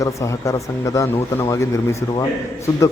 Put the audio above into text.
ಸಹಕಾರ ಸಂಘದ ನೂತನವಾಗಿ ನಿರ್ಮಿಸಿರುವ ಶುದ್ಧ.